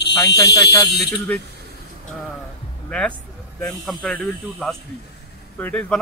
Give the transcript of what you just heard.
Science and tech has little bit less than comparatively to last 3 years. So it is one.